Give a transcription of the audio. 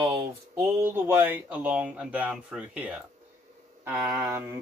All the way along and down through here. And